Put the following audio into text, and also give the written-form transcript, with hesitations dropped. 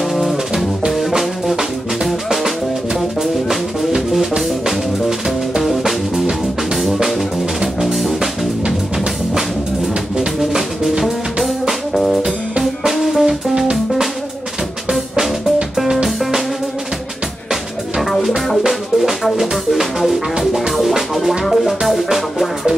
(no speech)